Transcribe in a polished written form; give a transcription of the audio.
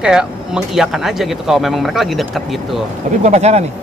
Kayak mengiyakan aja gitu kalau memang mereka lagi deket gitu. Tapi bukan pacaran nih?